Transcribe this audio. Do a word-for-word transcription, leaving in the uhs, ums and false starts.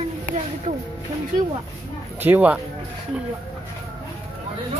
Ya gitu, yang siwa. Siwa. Siwa.